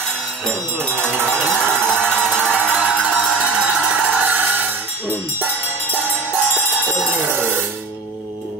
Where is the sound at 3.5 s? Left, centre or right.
Centre.